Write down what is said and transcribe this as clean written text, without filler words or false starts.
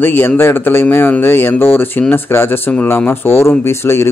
எந்த இடத்துலையுமே வந்து எந்த ஒரு சின்ன ஸ்க்ராச்சஸும் இல்லாமல் ஷோரூம் பீஸில்.